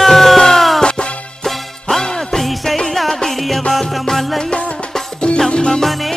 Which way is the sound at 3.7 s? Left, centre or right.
Centre.